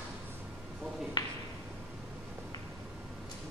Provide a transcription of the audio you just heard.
40.